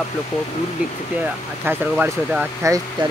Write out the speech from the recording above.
आप लोग को पूरी देख सकते हैं। 28 तारीख को बारिश होता है, 28 तारीख।